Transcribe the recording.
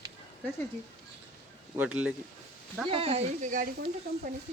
कशाची? वटले की. गाडी कोणत्या कंपनीची?